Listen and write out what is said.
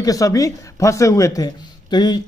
के सभी फंसे हुए थे। तो।